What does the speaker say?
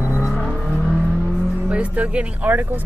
We're still getting articles.